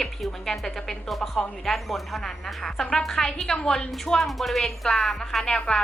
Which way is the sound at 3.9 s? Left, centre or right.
Centre.